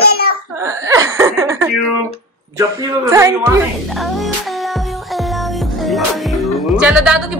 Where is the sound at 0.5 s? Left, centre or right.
Centre.